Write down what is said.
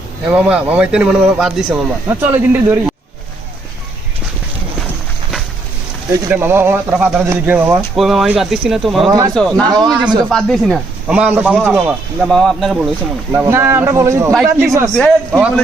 হ্যাঁ মামা, মামা ইতেনি মনে মামা বাদ দিছে মামা। না, চল এই দিনটি ধরি। এই কি মামা, মামা তোরা ফাদার দিলি কে মামা? কই মামা, আমি বাদ দিচ্ছি না তো মামা, তুমি দিছো? না মামা, আমি তো বাদ দিছি না। মামা আমরা শুনছি মামা। না মামা, আপনারা বলেছে মনে হয়। না মামা, না, আমরা বলেছি। ভাই কি বলছে? কি বলে?